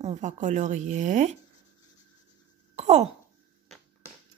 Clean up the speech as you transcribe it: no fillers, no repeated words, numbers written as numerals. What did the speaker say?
On va colorier Co.